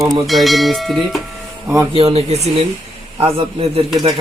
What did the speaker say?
মোহাম্মদ জাহিদুল মিস্ত্রি, আমাকে অনেকে চিনেন। আজ আপনাদেরকে দেখা।